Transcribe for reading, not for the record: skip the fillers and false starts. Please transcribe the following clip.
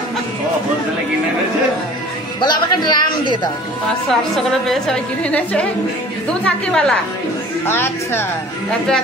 বলে আমাকে ড্রাম দিয়ে দাও। 500-800 করে পেয়েছে, ওই কিনে এনেছে দু থাকি বালা। আচ্ছা। একটা।